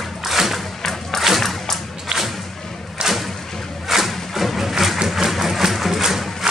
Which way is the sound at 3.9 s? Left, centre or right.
Centre.